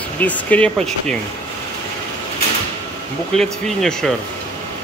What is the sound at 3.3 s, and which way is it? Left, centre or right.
Speech, centre.